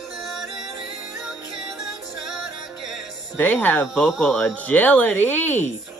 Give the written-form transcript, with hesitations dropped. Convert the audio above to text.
They have vocal agility!